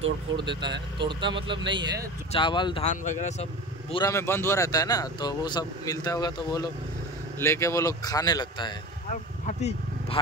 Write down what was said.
तोड़ फोड़ देता है। तोड़ता मतलब नहीं है, चावल धान वगैरह सब पूरा में बंद हुआ रहता है ना, तो वो सब मिलता होगा तो वो लोग लेके वो लोग खाने लगता है। भाटी।